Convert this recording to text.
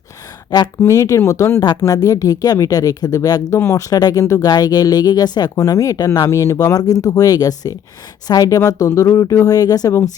1 মিনিটের মতন ঢাকনা দিয়ে ঢেকে আমি এটা রেখে দেবো। একদম মশলাটা কিন্তু গায়ে গায়ে লেগে গেছে। এখন আমি এটা নামিয়ে নেবো। আমার কিন্তু হয়ে গেছে। সাইডে আমার তন্দুরি রুটিও হয়ে গেছে এবং।